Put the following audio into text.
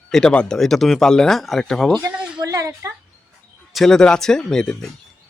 এটা বাদ দাও, এটা তুমি পারলে না, আরেকটা ভাবো। কি যেন বেশ বললে আরেকটা? ছেলেদের আছে, মেয়েদের নেই।